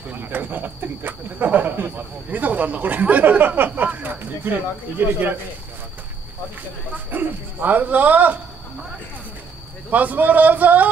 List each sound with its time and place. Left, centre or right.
0.1 s speech: right
7.1 s speech: right
9.8 s speech: right